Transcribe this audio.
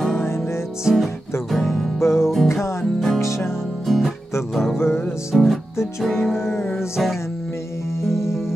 It's the Rainbow Connection, the lovers, the dreamers, and me.